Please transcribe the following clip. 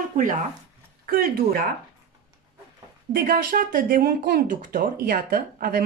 Calcula căldura degajată de un conductor, iată, avem.